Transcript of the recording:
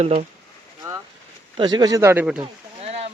तशी कशी दाढी भेटेल?